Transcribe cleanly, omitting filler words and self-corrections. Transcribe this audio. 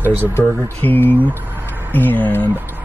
There's a Burger King and